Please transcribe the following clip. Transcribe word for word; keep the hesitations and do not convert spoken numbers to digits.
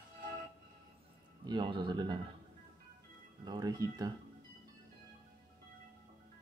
Y vamos a hacerle la, la orejita.